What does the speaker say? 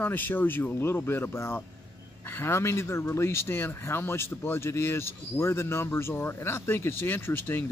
Kind of shows you a little bit about how many they're released in, how much the budget is, where the numbers are, and I think it's interesting.